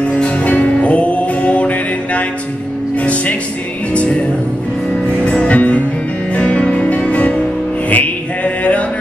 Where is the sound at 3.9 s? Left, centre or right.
Left.